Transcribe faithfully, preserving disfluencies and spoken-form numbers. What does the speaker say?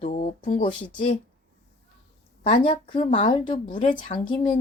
높은 곳이지. 만약 그 마을도 물에 잠기면.